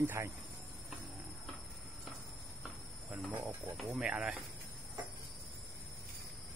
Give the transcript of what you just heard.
Thành. Phần mộ của bố mẹ đây.